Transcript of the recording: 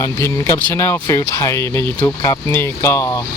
อันพินกับ Channel ฟิลไทยใน YouTube ครับ นี่ก็